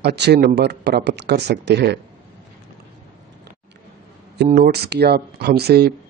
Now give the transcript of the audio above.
अच्छे नंबर प्राप्त कर सकते हैं। इन नोट्स की आप हमसे